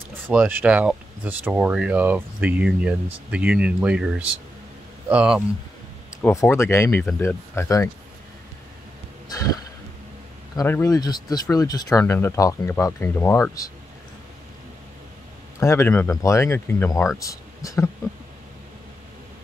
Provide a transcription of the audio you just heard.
Fleshed out the story of the unions, the union leaders, before the game even did, I think. God, this really just turned into talking about Kingdom Hearts. I haven't even been playing a Kingdom Hearts.